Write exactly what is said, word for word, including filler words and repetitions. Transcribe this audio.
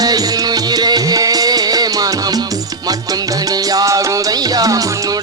என்னுயிரே மனம் மட்டும் தனியாகுதையா மண்ணுடைய.